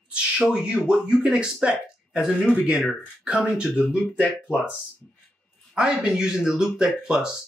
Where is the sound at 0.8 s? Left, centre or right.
Centre.